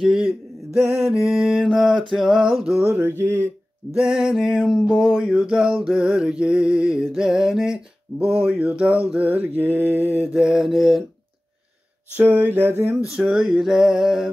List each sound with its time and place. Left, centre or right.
0.0 s music: centre
3.2 s speech: right
3.9 s music: centre
5.3 s music: centre
7.2 s a sound: centre; by 10.3 s right
10.3 s music: centre
12.2 s speech: right
13.0 s music: centre